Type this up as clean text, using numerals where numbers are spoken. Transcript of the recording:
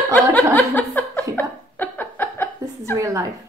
All trials. Yeah. This is real life.